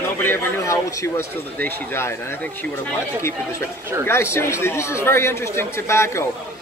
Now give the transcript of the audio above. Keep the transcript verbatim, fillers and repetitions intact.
Nobody ever knew how old she was till the day she died, and I think she would have wanted to keep it this way. Sure. Guys, seriously, this is very interesting tobacco.